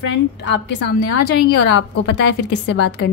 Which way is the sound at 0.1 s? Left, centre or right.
Left.